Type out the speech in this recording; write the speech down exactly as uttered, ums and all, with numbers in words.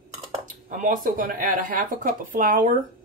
I'm also gonna add a half a cup of flour.